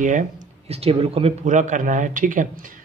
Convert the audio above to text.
है, इस टेबल को हमें पूरा करना है, ठीक है।